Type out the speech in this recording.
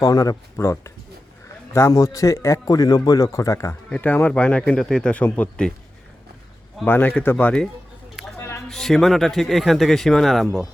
Corner plot, দাম হচ্ছে 1,90,00,000 টাকা। এটা আমার বায়নাকৃত সম্পত্তি, বায়নাকৃত বাড়ি। সীমানাটা ঠিক এখান থেকে সীমানা আরম্ভ।